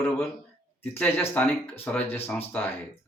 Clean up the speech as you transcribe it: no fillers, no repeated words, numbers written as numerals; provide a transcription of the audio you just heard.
बरोबर तिथल्या ज्या स्थानिक स्वराज्य संस्था आहेत.